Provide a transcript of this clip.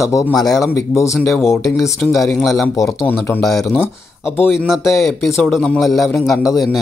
അപ്പോൾ മലയാളം ബിഗ് ബോസിന്റെ വോട്ടിംഗ് ലിസ്റ്റും കാര്യങ്ങളെല്ലാം പുറത്തു വന്നിട്ടുണ്ടായിരുന്നു. അപ്പോൾ ഇന്നത്തെ എപ്പിസോഡ് നമ്മളെല്ലാവരും കണ്ടത് തന്നെ.